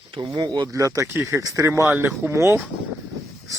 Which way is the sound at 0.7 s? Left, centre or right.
Right.